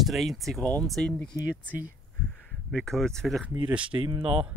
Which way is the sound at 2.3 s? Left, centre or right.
Centre.